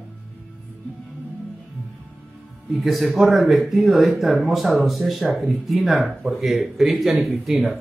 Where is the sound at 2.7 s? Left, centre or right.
Centre.